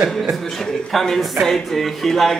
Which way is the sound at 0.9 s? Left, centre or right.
Centre.